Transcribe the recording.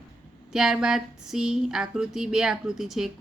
ત્યારબાદ સી આકૃતિ, બે આકૃતિ છે.